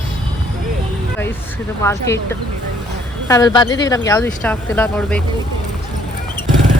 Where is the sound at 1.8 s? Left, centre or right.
Centre.